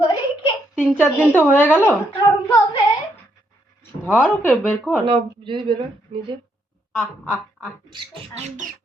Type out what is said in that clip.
3-4 দিন তো হয়ে গেল। ধর ওকে, বের কর। না, যদি বেরোয় নিজে। আহ আহ আহ।